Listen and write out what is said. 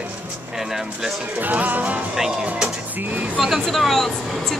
And I'm blessing for both of them. Thank you. Welcome to the world.